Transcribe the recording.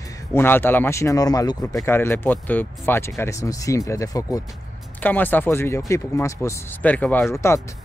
una alta la mașină, normal, lucruri pe care le pot face, care sunt simple de făcut. Cam asta a fost videoclipul, cum am spus, sper că v-a ajutat.